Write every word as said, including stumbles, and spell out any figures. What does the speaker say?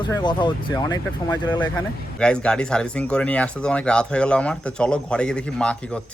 সঙ্গে কথা হচ্ছে, অনেকটা সময় চলে গেলো এখানে। গাইজ, গাড়ি সার্ভিসিং করে নিয়ে আসতে তো অনেক রাত হয়ে গেল আমার। তো চলো ঘরে গিয়ে দেখি মা কি করছে।